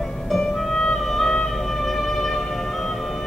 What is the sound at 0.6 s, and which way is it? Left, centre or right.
Music, centre.